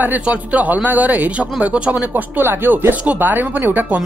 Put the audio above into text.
चलचित्र हलमा गएर हेरिसक्नु भएको छ भने कस्तो लाग्यो त्यसको बारेमा पनि एउटा।